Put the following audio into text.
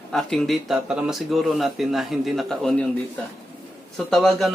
aking data para masiguro natin na hindi naka-on yung data. So tawagan.